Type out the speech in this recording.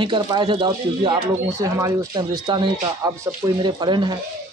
कर पाए थे दावत, क्योंकि आप लोगों से हमारी उस टाइम रिश्ता नहीं था। अब सब कोई मेरे फ्रेंड हैं।